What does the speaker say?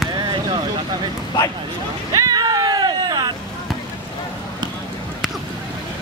É, então, exatamente. Vai!